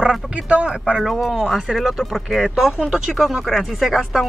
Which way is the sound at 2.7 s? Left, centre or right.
Centre.